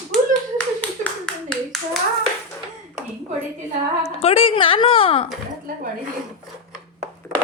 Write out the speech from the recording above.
ಹಿಂಗ್ ಹೊಡಿತಿಲ್ಲ. ಕೊಡಿ ಈಗ ನಾನು. ಹೊಡಿಲಿ.